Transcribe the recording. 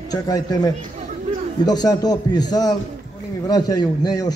Čekajte me. I dok sam to pisal, oni mi vraćaju, ne još.